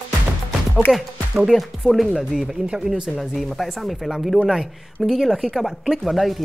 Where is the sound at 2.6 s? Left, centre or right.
Right.